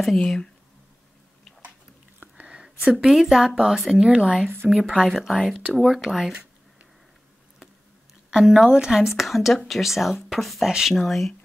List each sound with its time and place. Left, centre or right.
0.0 s speech: centre
2.1 s a sound: centre
2.6 s speech: centre
4.1 s speech: centre
5.0 s speech: centre
8.3 s speech: centre